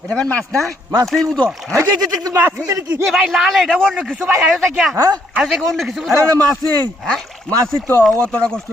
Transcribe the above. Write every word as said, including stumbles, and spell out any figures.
এটা ভাই মাছ না? মাছই বুধ। এই যে, এই যে, এই যে, মাছ কি? এ ভাই লাল, এটা অন্য কিছু ভাই, আয়ো দেখিয়া। হ্যাঁ? আয়ো দেখি অন্য কিছু। আরে না, মাছই। হ্যাঁ? মাছই তো, অতটা কষ্ট।